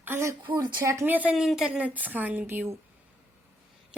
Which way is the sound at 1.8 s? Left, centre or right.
Right.